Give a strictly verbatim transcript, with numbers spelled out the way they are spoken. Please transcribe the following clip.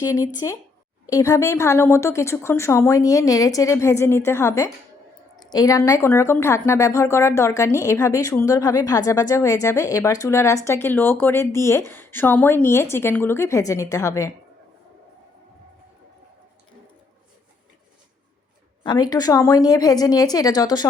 নিচ্ছি। এভাবেই ভালো মতো কিছুক্ষণ সময় নিয়ে নেড়ে চেড়ে ভেজে নিতে হবে। এই রান্নায় কোনো রকম ঢাকনা ব্যবহার করার দরকার নেই, এভাবেই সুন্দরভাবে ভাজা ভাজা হয়ে যাবে। এবার চুলার আঁচটাকে লো করে দিয়ে সময় নিয়ে চিকেনগুলোকে ভেজে নিতে হবে। আমি একটু সময় নিয়ে ভেজে নিয়েছি, এটা যত।